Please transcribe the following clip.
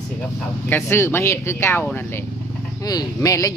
ซื้อกับข้าวกิน ก็ซื้อมาเฮ็ดคือเก่านั่นแหละ เออ แม่นแล้ว